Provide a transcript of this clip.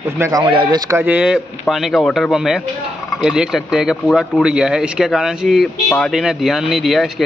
उसमें काम हो जाएगा। इसका जो पानी का वाटर पंप है ये देख सकते हैं कि पूरा टूट गया है। इसके कारण से पार्टी ने ध्यान नहीं दिया इसके।